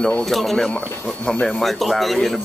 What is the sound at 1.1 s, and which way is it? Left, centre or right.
Speech, centre.